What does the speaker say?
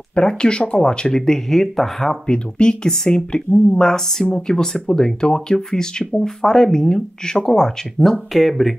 Para que o chocolate ele derreta rápido, pique sempre o máximo que você puder. Então aqui eu fiz tipo um farelinho de chocolate. Não quebre.